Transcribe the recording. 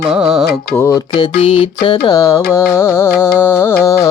మా కోర్కె తీర్చరావా.